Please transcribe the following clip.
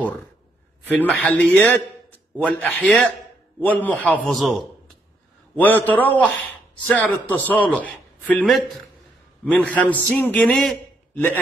في المحليات والأحياء والمحافظات، ويتراوح سعر التصالح في المتر من 50 جنيه ل.